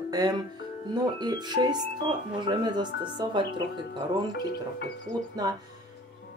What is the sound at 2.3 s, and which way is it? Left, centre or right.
Speech, centre.